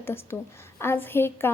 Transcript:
असतो. आज हे काम.